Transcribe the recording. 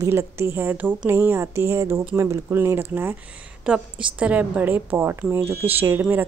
भी लगती है, धूप नहीं आती है, धूप में बिल्कुल नहीं रखना है। तो आप इस तरह बड़े पॉट में जो कि शेड में।